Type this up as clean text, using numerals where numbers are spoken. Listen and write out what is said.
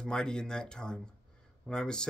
Mighty in that time. When I was